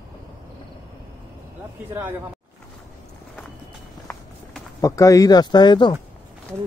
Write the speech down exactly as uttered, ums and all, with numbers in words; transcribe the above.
खींच रहा है। पक्का यही रास्ता है तो।